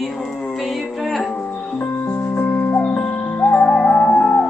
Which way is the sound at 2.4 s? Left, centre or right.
Left.